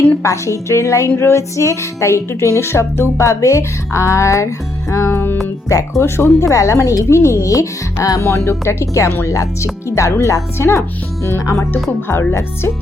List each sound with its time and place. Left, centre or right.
0.2 s music: left
5.1 s music: left
6.0 s music: left
11.7 s speech: left